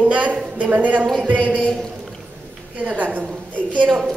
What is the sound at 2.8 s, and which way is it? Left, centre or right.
Speech, right.